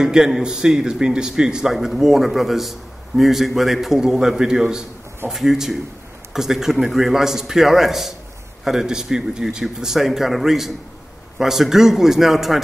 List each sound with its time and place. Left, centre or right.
0.0 s a man's voice: centre